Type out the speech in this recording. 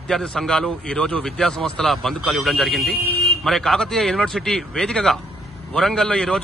విద్యార్థి సంఘాలు ఈ రోజు విద్యా సంస్థల బంద్ కాల్ ఇవ్వడం జరిగింది. మరి కాకతీయ యూనివర్సిటీ వేదికగా వరంగల్లో ఈ రోజు.